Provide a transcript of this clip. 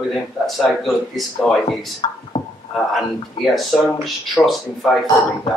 With him. That's how good this guy is. And he has so much trust and faith in me that.